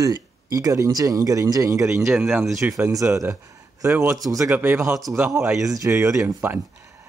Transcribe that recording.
是一个零件一个零件一个零件这样子去分色的，所以我组这个背包组到后来也是觉得有点烦。